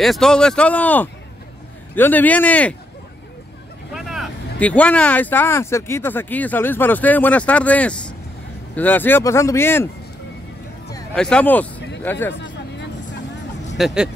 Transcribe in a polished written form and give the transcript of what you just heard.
Es todo, es todo. ¿De dónde viene? Tijuana. Tijuana, ahí está, cerquitas aquí. Saludos para usted, buenas tardes. Que se la siga pasando bien. Ahí estamos. Gracias.